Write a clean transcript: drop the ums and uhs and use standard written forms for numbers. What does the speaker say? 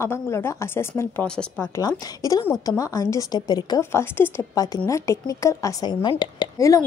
அவங்களோட assessment process பார்க்கலாம். இதில் மொத்தமாக 5 ஸ்டெப் இருக்குது. ஃபஸ்ட்டு ஸ்டெப் பார்த்திங்கன்னா டெக்னிக்கல் அசைன்மெண்ட். இதில்.